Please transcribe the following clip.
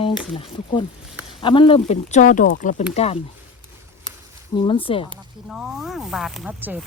สินะทุกคน อ่ะมันเริ่มเป็นจอดอกแล้วเป็นก้าน นี่มันแสบพี่น้องบาดมาเจอ